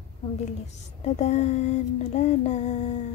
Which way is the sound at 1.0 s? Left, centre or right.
Left.